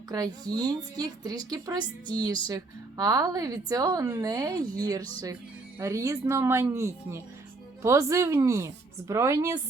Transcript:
Українських, трішки простіших, але від цього не гірших, різноманітні, позивні, Збройні.